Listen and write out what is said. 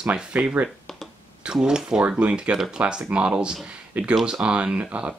It's my favorite tool for gluing together plastic models. It goes on